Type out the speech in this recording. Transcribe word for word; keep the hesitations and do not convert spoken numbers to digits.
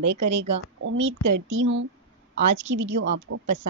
करेगा। उम्मीद करती हूँ आज की वीडियो आपको पसंद।